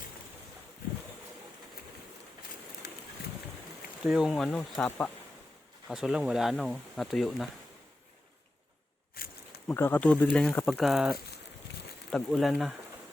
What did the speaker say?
Ito yung ano, sapa. Kaso lang wala na oh, natuyo na. Magkakatubig lang yan kapag tag-ulan na.